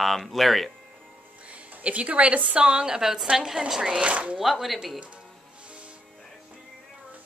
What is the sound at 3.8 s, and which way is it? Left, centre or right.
Speech, right.